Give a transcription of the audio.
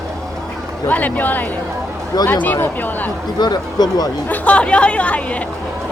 ဘာလဲပြောလိုက်လေ ပြောချင်ပါတယ် လာကြည့်ဖို့ပြောလိုက် သူပြောတော့ပြောပြပါပြီ။ ဟောပြောရပြီ။